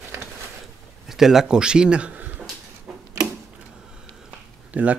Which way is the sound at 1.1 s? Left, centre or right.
Centre.